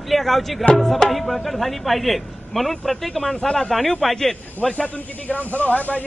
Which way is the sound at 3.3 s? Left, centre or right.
Left.